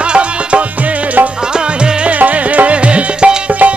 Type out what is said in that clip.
منهنجو ڪير آهي.